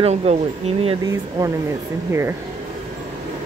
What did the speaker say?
Don't go with any of these ornaments in here.